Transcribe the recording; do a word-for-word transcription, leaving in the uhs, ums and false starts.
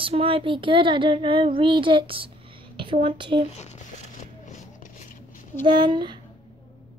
Might be good, I don't know. Read it if you want to. Then.